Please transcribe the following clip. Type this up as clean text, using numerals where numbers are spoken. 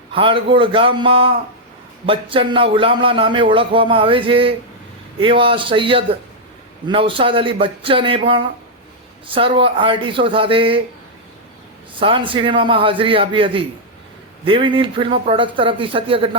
હાડગોળ ગામમાં બચ્ચનના હુલામણા નામે ઓળખવામાં આવે છે એવા સૈયદ નૌશાદ અલી બચ્ચને પણ સર્વ આર્ટિસ્ટો સાથે શાન સિનેમામાં હાજરી આપી હતી. દેવીનીલ ફિલ્મ પ્રોડક્ટ તરફથી સત્ય ઘટના.